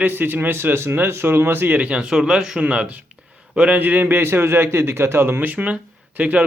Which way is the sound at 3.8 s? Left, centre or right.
Right.